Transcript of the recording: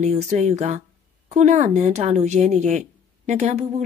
လေးကိုဆွဲယူကခုနကနန်းထားလို့ရဲနေတဲ့နှကန်းဘူးဘူး။